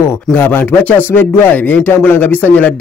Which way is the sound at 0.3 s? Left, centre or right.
Left.